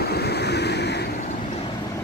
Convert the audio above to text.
(no speech)